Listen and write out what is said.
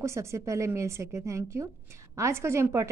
सबसे पहले मिल सके। Thank you. आज का जो इम्पोर्टेंट